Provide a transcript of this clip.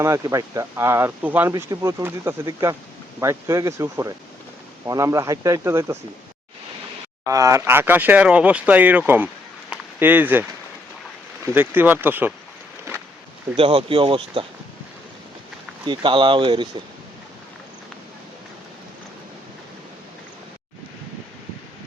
আর কি বাইকটা। আর তুফান বৃষ্টি প্রচুর দিতেছে, দেখা বাইক হয়ে গেছে উপরে। এখন আমরা হাইটটা হাইটটা যাইতাছি। আর আকাশের অবস্থা এরকম, এই যে দেখতে পারতেছো, দেখো কি অবস্থা, কি কালা হয়ে রয়েছে।